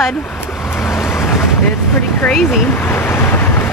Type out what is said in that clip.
It's pretty crazy.